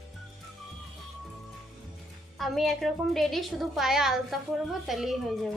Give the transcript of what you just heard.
আমি একরকম রেডি, শুধু পায়ে আলতা পরবো তাহলেই হয়ে যাবে।